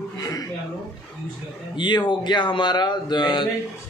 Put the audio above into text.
ये हो गया हमारा।